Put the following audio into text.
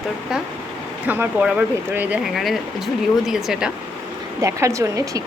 ভেতরটা আমার বর আবার ভেতরে যে হ্যাঙ্গারে ঝুলিয়েও দিয়েছে এটা দেখার জন্যে ঠিক।